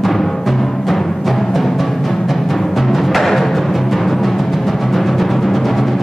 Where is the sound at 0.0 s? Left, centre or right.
Centre.